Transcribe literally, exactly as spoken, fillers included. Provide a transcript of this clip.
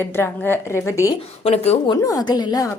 ன்றாங்க. ரேவதி, உனக்கு ஒன்றும் ஆகலைல்ல?